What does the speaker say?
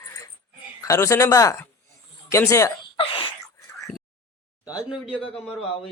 સારું છે ને બા? કેમ છે? તો આજનો વિડીયો કાંઈક અમારો આવો.